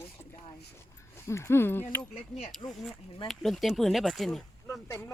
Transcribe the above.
เสียดาย อื้อหือ เนี่ยลูกเล็กเนี่ยลูกเนี่ยเห็นไหม หล่นเต็มพื้นได้บัดนี้ หล่นเต็ม